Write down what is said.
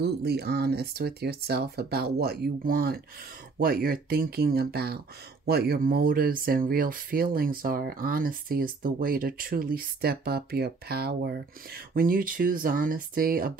Absolutely honest with yourself about what you want, what you're thinking about, what your motives and real feelings are. Honesty is the way to truly step up your power. When you choose honesty,